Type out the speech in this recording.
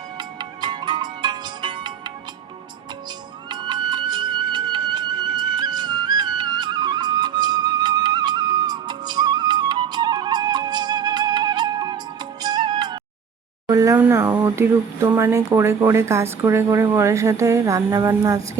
বললাম না, অতিরিক্ত মানে করে করে কাজ করে করে বরের সাথে রান্না বান্না আজকে।